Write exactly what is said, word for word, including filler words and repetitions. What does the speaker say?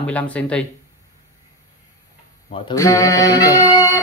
mươi lăm xăng ti mét. Mọi thứ đều rất là chỉnh chu.